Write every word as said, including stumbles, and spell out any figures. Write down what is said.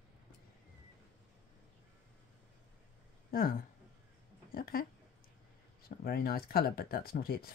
Oh, okay. It's not a very nice colour, but that's not its